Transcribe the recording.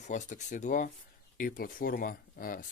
Fastex 2 і платформа.